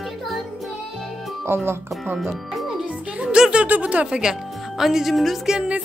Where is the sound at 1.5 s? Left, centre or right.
Right.